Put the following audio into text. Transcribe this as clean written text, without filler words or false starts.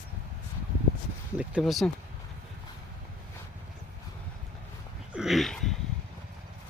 দেখতে পাচ্ছেন?